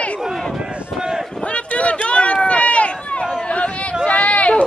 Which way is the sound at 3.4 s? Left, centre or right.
Left.